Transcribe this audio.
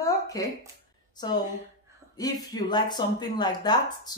Okay, so if you like something like that.